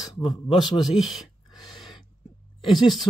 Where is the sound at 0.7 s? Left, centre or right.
Centre.